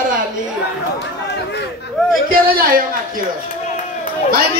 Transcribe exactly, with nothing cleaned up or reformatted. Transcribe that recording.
Rani. Ikere ja yonga kiro. My.